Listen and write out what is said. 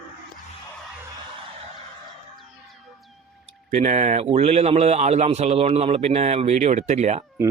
പിന്നെ ഉള്ളിൽ നമ്മൾ ആൾ താമസമുള്ളതുകൊണ്ട് നമ്മൾ പിന്നെ വീഡിയോ എടുത്തില്ല.